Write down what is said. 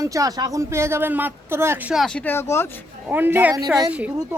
50 এখন পেয়ে যাবেন মাত্র 180 টাকা গজ। অনলি 180। দ্রুত।